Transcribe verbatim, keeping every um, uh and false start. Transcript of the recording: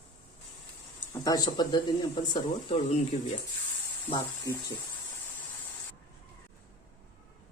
आता अशा पद्धतीने आपण सर्व तळून घेऊया बाकीचे.